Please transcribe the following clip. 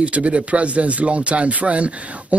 To be the president's longtime friend.